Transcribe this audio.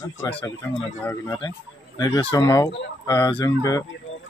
फरायसा बिथांमोना बाहागो लादों। नैबे समाव जों बे।